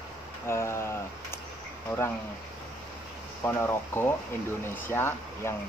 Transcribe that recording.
Orang Ponorogo Indonesia yang